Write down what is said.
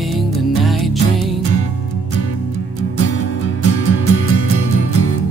The night train.